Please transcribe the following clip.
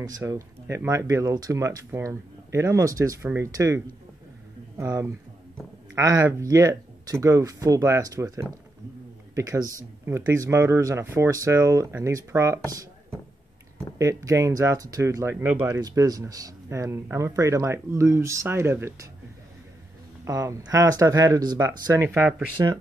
So it might be a little too much for him. It almost is for me too. I have yet to go full blast with it because with these motors and a 4-cell and these props, it gains altitude like nobody's business, and I'm afraid I might lose sight of it. Highest I've had it is about 75%.